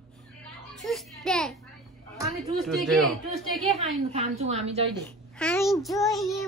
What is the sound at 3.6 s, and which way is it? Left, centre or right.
A woman's voice, right.